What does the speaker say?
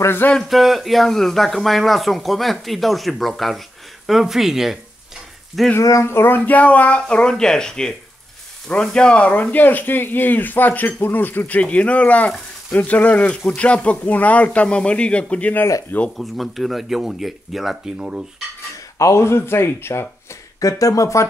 Prezentă, i-am zis, dacă mai îmi lasă un coment, îi dau și blocaj. În fine, deci rondeaua rondește. Rondeaua rondește, ei își face cu nu știu ce din ăla, înțelegeți, cu ceapă, cu una alta, mămăligă, cu din ăla. Eu cu smântână de unde? De la Tinul Rus. Auziți aici, că te mă face.